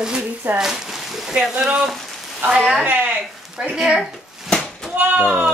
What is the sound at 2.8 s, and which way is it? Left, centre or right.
Speech, right.